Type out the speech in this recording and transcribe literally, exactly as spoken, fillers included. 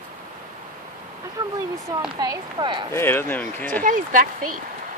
I can't believe he's so unfazed by us. Yeah, he doesn't even care. Check out his back feet.